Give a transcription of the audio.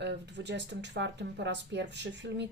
W 24 po raz pierwszy filmik.